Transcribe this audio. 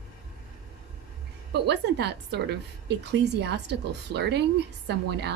But wasn't that sort of ecclesiastical flirting? Someone